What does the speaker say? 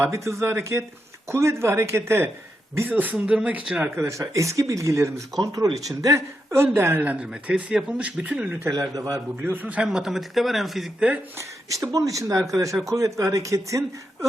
Sabit hızlı hareket, kuvvet ve harekete biz ısındırmak için arkadaşlar eski bilgilerimizi kontrol içinde ön değerlendirme testi yapılmış. Bütün ünitelerde var bu biliyorsunuz. Hem matematikte var hem fizikte. İşte bunun için de arkadaşlar kuvvet ve hareketin